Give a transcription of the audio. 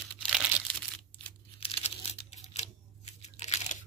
(no speech)